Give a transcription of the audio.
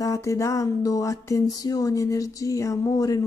State dando attenzione, energia, amore,